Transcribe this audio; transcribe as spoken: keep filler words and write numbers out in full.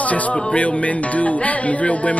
Just what real men do and real women.